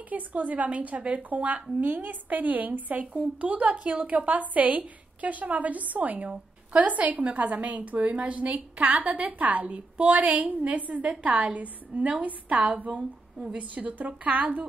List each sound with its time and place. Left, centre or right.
0.1 s a woman's voice: right
1.8 s a woman's voice: right
3.8 s a woman's voice: right